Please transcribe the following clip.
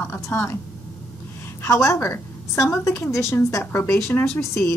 Of time. However, some of the conditions that probationers receive